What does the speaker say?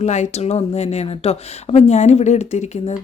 ആയിട്ടുള്ള ഒന്ന് തന്നെയാണ് കേട്ടോ. അപ്പം ഞാനിവിടെ എടുത്തിരിക്കുന്നത്.